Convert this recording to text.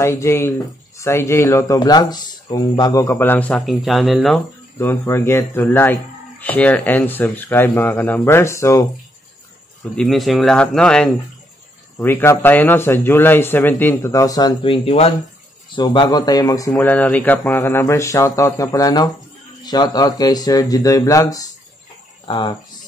CJ Lotto Vlogs. Kung bago ka pa lang sa aking channel, no, don't forget to like, share, and subscribe, mga ka-numbers. So, good evening sa inyong lahat, no, and recap tayo, no, sa July 17, 2021. So, bago tayo magsimula ng recap, mga ka-numbers, shoutout nga pala, no. Shoutout kay Sir Jidoy Vlogs.